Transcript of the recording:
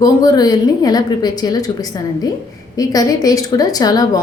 గోంగూర రొయ్యల్ని ఎలా ప్రిపేర్ చేయాలో చూపిస్తానండి. ఈ కర్రీ టేస్ట్ కూడా చాలా బాగుంటుంది.